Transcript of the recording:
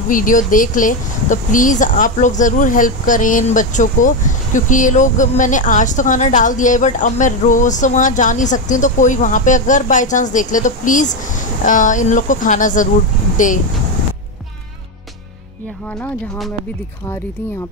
Video देख ले तो प्लीज़ आप लोग ज़रूर हेल्प करें इन बच्चों को, क्योंकि ये लोग, मैंने आज तो खाना डाल दिया है बट अब मैं रोज़ तो वहाँ जा नहीं सकती हूँ, तो कोई वहाँ पे अगर बाय चांस देख ले तो प्लीज़ इन लोग को खाना ज़रूर दे। यहाँ ना जहाँ मैं अभी दिखा रही थी, यहाँ।